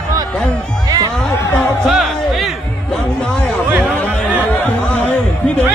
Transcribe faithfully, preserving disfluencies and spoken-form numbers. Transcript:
แข้งซ้ายตอกซ้ายยังไงอ่ะ เป็นไงพี่เด